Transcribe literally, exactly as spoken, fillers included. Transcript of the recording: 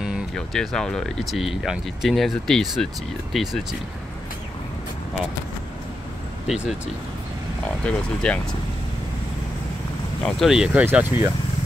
有介绍了一集、两集，今天是第四集，第四集，哦，第四集，哦，这个是这样子，哦，这里也可以下去啊。